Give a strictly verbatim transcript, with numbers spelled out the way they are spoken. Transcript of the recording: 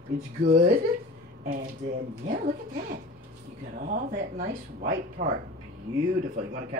It's good. And then, yeah, look at that. You got all that nice white part. Beautiful. You wanna cut